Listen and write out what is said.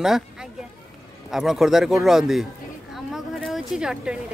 ନା? ଆଜ୍ଞା। ଆପଣ ଖୋର୍ଦ୍ଧାରେ କୋଉଠି ରହନ୍ତି? ଆମ ଘର ହେଉଛି ଜଟଣୀରେ।